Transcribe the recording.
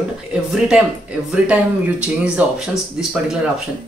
Every time you change the options, this particular option.